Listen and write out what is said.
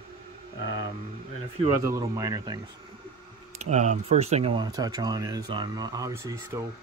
And a few other little minor things. First thing I want to touch on is I'm obviously still